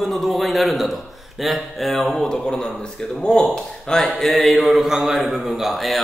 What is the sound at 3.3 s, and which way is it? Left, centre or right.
A man's voice, centre.